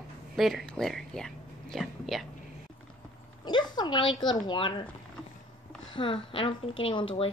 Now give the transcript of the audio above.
Later, yeah. This is some really good water. Huh, I don't think anyone's awake.